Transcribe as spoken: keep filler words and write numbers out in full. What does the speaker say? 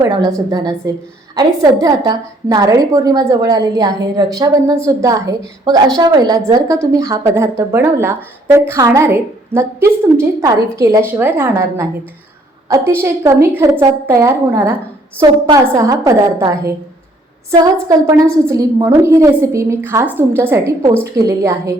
बनवला सुद्धा नसेल. आणि सध्या आता नारळी पौर्णिमा जवळ आलेली आहे, रक्षाबंधन सुद्धा आहे. मग अशा वेळेला जर का तुम्ही हा पदार्थ बनवला तर खाणारे नक्कीच तुमची तारीफ केल्याशिवाय राहणार नाहीत. अतिशय कमी खर्चात तयार होणारा सोपा असा हा पदार्थ आहे. सहज कल्पना सुचली म्हणून ही रेसिपी मी खास तुमच्यासाठी पोस्ट केलेली आहे.